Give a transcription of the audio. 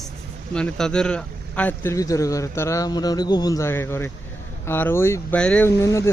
মানে তাদের আয়ত্তের ভিতরে করে, তারা মোটামুটি গোপন জায়গায় করে। আর ওই বাইরে অন্যান্য।